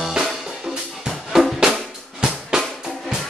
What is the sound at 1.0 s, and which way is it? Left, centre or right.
Drum, centre.